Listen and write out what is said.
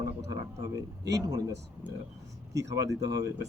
কোথায় রাখতে হবে, এইটুকুনি ব্যাস। কী খাবার দিতে হবে, ব্যাস।